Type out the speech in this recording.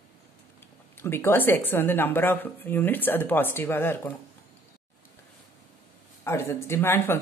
Because X வந்து number of units, அது பாசிட்டிவாக தான் இருக்கணும். அடுத்தது டிமாண்ட்.